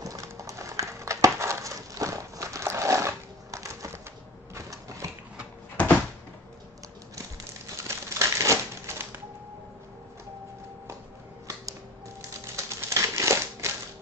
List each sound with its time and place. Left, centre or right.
0.0 s a sound: right
5.8 s door: centre
7.7 s typewriter: right
12.5 s typewriter: right